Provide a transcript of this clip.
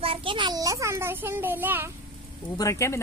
നല്ല സന്തോഷമുണ്ട് അല്ലേ? ഊബറയ്ക്കാൻ.